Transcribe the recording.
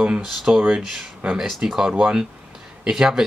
Storage SD card 1. If you have it